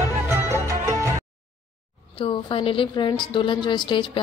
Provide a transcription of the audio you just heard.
तो finally friends, दुल्हन जो स्टेज पे।